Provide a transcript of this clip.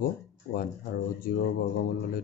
হ'ব 1 আৰু 0ৰ বৰ্গমূল ল'লে।